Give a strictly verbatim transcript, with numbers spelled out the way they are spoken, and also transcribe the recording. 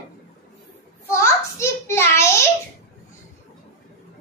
Fox replied,